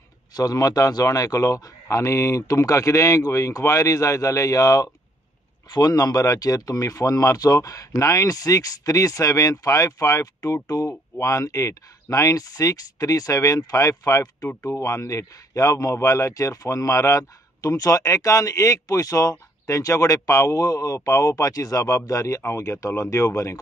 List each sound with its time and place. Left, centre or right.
0.4 s speech: left